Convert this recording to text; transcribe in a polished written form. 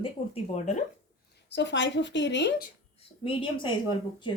Kurti border. So 550 range, medium size వాళ్ళు book.